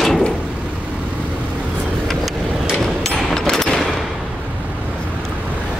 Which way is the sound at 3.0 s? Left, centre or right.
Centre.